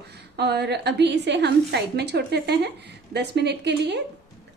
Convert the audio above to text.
और अभी इसे हम साइड में छोड़ देते हैं 10 मिनट के लिए।